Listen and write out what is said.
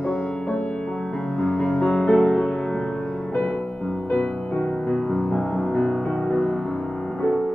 (no speech)